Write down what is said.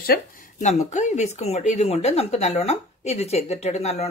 നമുക്ക് വിസ്കും കൊണ്ട് ഇതും കൊണ്ട് നമുക്ക് നല്ലോണം ഇത് ചെയ്തിട്ട് നല്ലോണം.